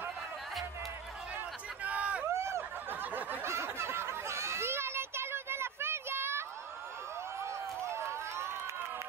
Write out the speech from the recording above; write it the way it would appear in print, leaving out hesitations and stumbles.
Dígale que a los de la feria.